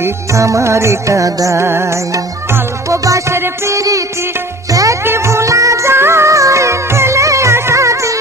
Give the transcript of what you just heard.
আমার কাদায়। অল্প বাসের পিরিতি সে কি ভোলা যায়, ফেলে আসা।